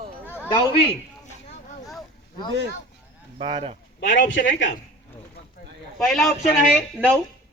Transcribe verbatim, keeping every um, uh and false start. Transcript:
दहावी. बारा. बारा ऑप्शन आहे का? पहिला ऑप्शन आहे नऊ.